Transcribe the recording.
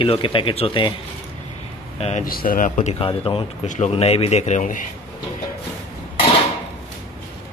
Kilo के packets होते हैं, जिस तरह मैं आपको दिखा देता हूँ, कुछ लोग नए भी देख रहे होंगे।